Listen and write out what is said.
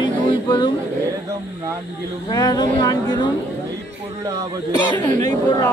குவிப்பதும் வேதம் நான்கிலும் மெய்ப்பொருளாவது.